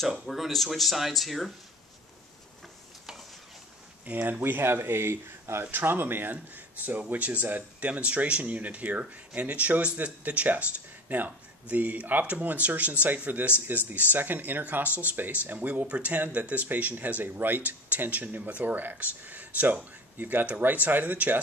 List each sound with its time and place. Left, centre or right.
0.0 s speech: centre
4.0 s speech: right
5.8 s speech: right